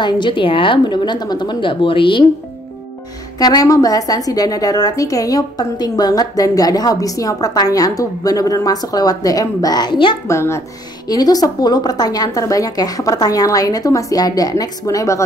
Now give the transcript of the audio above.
Lanjut ya, mudah-mudahan teman-teman gak boring. Karena emang bahasan si dana darurat nih kayaknya penting banget dan gak ada habisnya, pertanyaan tuh bener-bener masuk lewat DM banyak banget. Ini tuh 10 pertanyaan terbanyak ya, pertanyaan lainnya tuh masih ada. Next Bunai bakal